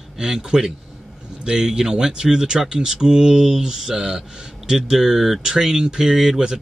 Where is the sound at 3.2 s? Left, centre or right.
Centre.